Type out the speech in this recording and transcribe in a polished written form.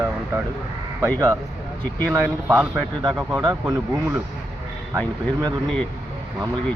ఉంటాడు. పైగా చిట్టినగర్ నుంచి పాల ఫ్యాక్టరీ దాకా కూడా కొన్ని భూములు ఆయన పేరు మీద ఉన్నాయి. మామూలుగా.